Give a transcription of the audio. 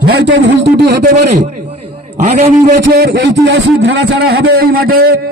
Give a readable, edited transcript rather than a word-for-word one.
হয়তো ভুল ত্রুটি হতে পারে। আগামী বছর ঐতিহাসিক ঘোড়াছাড়া হবে এই মাঠে।